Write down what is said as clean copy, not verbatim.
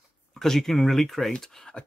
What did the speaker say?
Because you can really create a